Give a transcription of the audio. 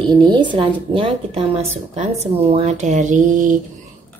Ini selanjutnya kita masukkan semua dari